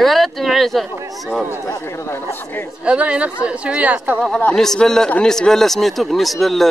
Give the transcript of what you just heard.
ورات معيشة. صافي. هذا ينقص شوية. بالنسبة لسميتو، بالنسبة.